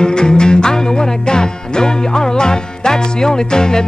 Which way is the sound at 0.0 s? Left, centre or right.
Left.